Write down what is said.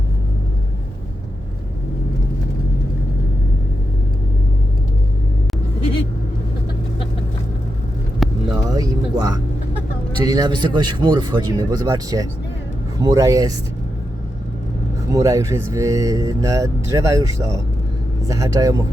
No i mgła. Czyli na wysokość chmur wchodzimy, bo zobaczcie, chmura jest. Chmura już jest, na drzewa już o, zahaczają o.